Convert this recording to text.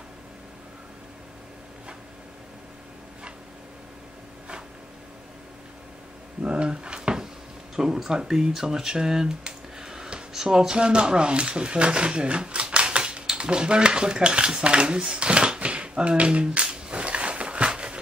There. So it looks like beads on a chain. So I'll turn that round so it faces you. But a very quick exercise.